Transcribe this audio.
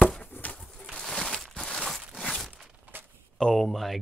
Oh my